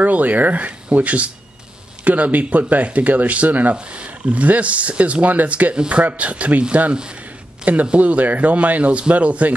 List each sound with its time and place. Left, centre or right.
0.0 s speech: right
3.7 s speech: right